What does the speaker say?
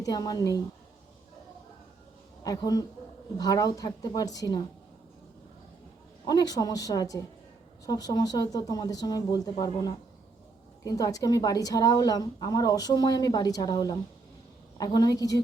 আমার নেই, এখন ভাড়াও থাকতে পারছি না, অনেক সমস্যা আছে। সব সমস্যা হয়তো তোমাদের সঙ্গে আমি বলতে পারবো না, কিন্তু আজকে আমি বাড়ি ছাড়া হলাম, আমার অসময় আমি বাড়ি ছাড়া হলাম। এখন আমি কিছুই।